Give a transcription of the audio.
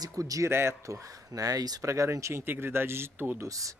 Direto, né? Isso para garantir a integridade de todos.